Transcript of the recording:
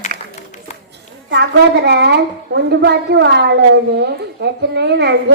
சகோதரர் ஒன்று பார்த்து வாழ்வது எத்தனை நன்றி.